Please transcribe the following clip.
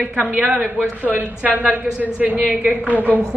Cambiada, me he puesto el chándal que os enseñé, que es como conjunto.